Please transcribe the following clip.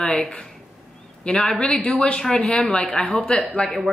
Like, you know, I really do wish her and him, like, I hope that, like, it works.